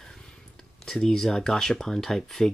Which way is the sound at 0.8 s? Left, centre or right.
Centre.